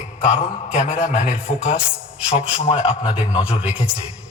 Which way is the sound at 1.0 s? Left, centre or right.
Centre.